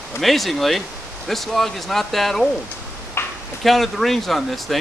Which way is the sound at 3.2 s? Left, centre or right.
Left.